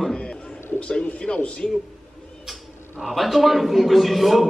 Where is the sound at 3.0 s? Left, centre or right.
Centre.